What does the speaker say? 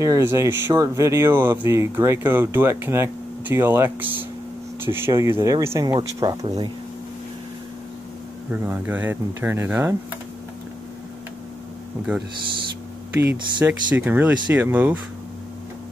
Here is a short video of the Graco DuetConnect DLX to show you that everything works properly. We're going to go ahead and turn it on. We'll go to speed 6 so you can really see it move.